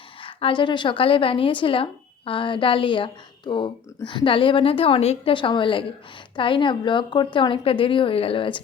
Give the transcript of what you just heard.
আর যেটা সকালে বানিয়েছিলাম ডালিয়া, তো ডালিয়া বানাতে অনেকটা সময় লাগে, তাই না ব্লগ করতে অনেকটা দেরি হয়ে গেল আজকে।